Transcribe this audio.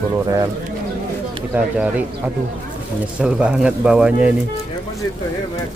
Real. Kita cari, aduh, nyesel banget bawanya ini.